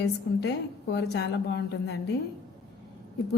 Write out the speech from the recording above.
వేసుకుంటే కూర చాలా బాగుంటుందండి. ఈ.